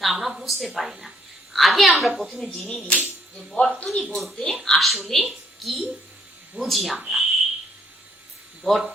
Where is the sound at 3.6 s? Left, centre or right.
Left.